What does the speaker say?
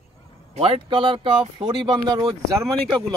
White colour का फ्लोरिबंदा रोज Germany का गुलाब।